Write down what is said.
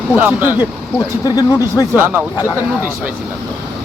উচ্ছেদের কি নোটিশ পাইছো? না না, উচ্ছেদের নোটিশ পাইছি না তো।